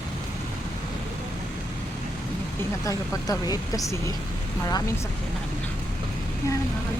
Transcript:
Ingat tayo pagtawid kasi maraming sakyanan. Yan, maraming.